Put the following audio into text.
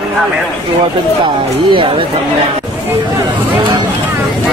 ตัวเป็นป่าเหี้ยไว้ทำงาน